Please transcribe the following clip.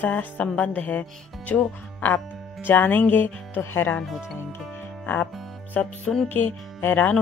संबंध है जो आप जानेंगे तो हैरान हो जाएंगे। आप सब सुन के हैरान।